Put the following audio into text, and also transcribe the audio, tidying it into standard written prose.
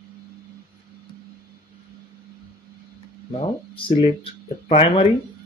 Now select a primary.